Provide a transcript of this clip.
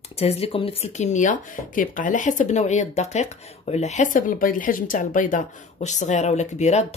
تهز لكم نفس الكمية، كيبقى على حسب نوعية الدقيق وعلى حسب البيض، الحجم تاع البيضة واش صغيرة ولا كبيرة.